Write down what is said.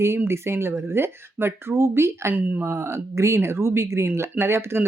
Same டிசைனில் வருது. But ruby and green, ruby க்ரீனில் நிறையா பேத்துக்கு அந்த.